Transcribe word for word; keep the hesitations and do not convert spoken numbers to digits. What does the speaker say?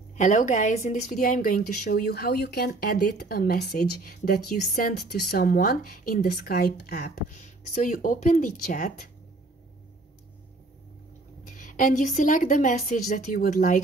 Hello guys, in this video I'm going to show you how you can edit a message that you sent to someone in the Skype app. So you open the chat and you select the message that you would like.